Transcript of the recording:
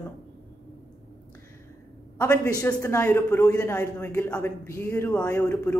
അവൻ വിശ്വസ്തനായ ഒരു പുരോഹിതനായിരുന്നുവെങ്കിൽ അവൻ ഭീരുവായ ഒരു